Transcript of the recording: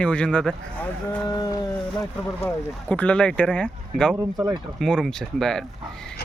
नियोजन दादा? आज लायटर बरोबर आहे. कुठलं लायटर आहे गाव? रूमचा लायटर. मुरुमचं, बर.